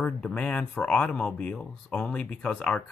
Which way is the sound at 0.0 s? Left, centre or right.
Centre.